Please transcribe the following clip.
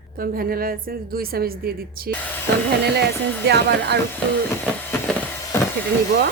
তো আমি vanilla essence 2 চামচ দিয়ে দিচ্ছি। তো আমি ভ্যানিলা এসেন্স দিয়ে আবার আর একটু ফেটে নিব।